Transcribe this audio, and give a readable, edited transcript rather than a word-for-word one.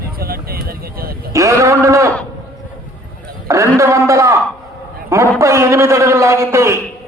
ఈ రౌండ్లో 238 అడుగులు లాగితే.